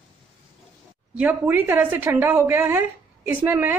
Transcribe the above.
यह पूरी तरह से ठंडा हो गया है। इसमें मैं